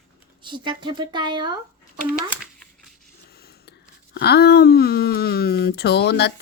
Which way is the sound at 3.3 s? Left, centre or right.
Left.